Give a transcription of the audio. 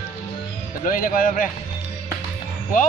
Tudloy niya ko ano, pre. Wow.